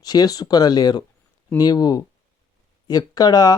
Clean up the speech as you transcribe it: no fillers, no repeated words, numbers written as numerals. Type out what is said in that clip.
చేసుకొనలేరు. నీవు ఎక్కడ?